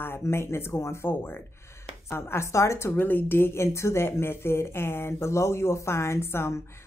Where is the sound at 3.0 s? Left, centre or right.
Left.